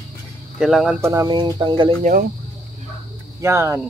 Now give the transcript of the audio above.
Kailangan pa namin tanggalin yung yan.